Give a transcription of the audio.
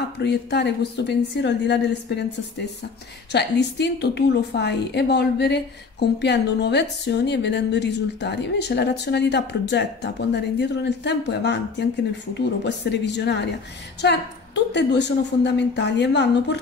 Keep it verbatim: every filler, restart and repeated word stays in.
Proiettare questo pensiero al di là dell'esperienza stessa. Cioè l'istinto tu lo fai evolvere compiendo nuove azioni e vedendo i risultati. Invece la razionalità progetta, può andare indietro nel tempo e avanti, anche nel futuro, può essere visionaria. Cioè tutte e due sono fondamentali e vanno portate.